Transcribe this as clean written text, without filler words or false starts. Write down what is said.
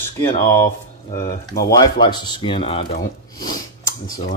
Skin off. My wife likes the skin, I don't. And so